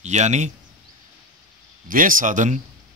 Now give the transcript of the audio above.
यानी वे साधन।